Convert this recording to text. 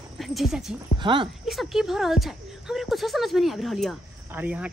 जीजाजी। हाँ। ई सब की भ रहल छै? हमरा कुछो समझ में नहीं आबि रहल यऽ। अरे यहाँ।